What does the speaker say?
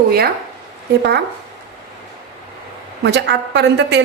घेऊया. हे पहा, म्हणजे आतपर्यंत तेल.